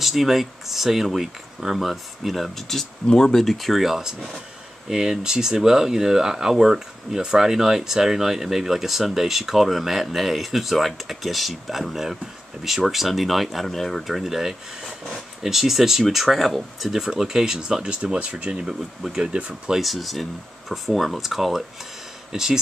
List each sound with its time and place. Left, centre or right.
0.0 s speech: centre; by 18.7 s right
18.7 s speech: centre
19.3 s speech: right
19.8 s speech: centre